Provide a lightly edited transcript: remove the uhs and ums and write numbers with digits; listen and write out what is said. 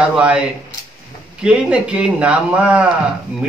आए, केही न केही नाममा।